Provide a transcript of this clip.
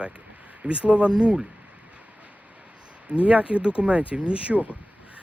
Від слова нуль. Ніяких документів, нічого.